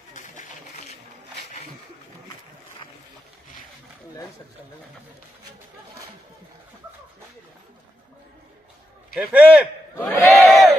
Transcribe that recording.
Hip hip!